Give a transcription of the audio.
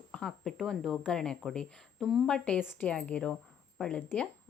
ಹಾಕಿಬಿಟ್ಟು ಒಂದು ಒಗ್ಗರಣೆ ಕೊಡಿ. ತುಂಬ ಟೇಸ್ಟಿಯಾಗಿರೋ ಪಳದ್ಯ.